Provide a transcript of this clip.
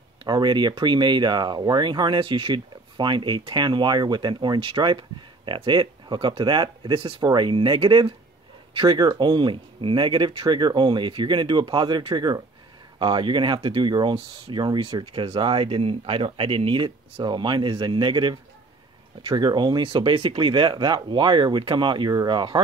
Already a pre-made wiring harness. You should find a tan wire with an orange stripe. That's it. Hook up to that. This is for a negative trigger only. Negative trigger only. If you're going to do a positive trigger, you're going to have to do your own research, because I didn't need it. So mine is a negative trigger only. So basically that wire would come out your harness.